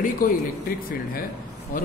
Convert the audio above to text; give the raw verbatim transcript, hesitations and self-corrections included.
कोई electric field है और।